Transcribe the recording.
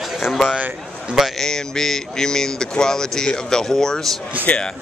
And by A and B, you mean the quality of the whores? Yeah.